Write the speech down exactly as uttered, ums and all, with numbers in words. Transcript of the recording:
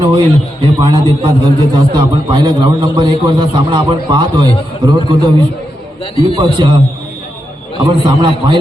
होईल हे पाहणं तितकाच गरजेचं असतं. आपण पाहिलं, ग्राउंड नंबर एक वरचा सामना आपण पाहतोय, रोड खुर्द विपक्ष आपण सामना पाहिला.